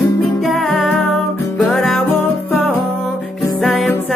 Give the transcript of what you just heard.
Me down, but I won't fall, 'cause I am.